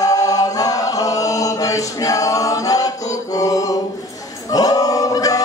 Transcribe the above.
Obeśmiana kuku.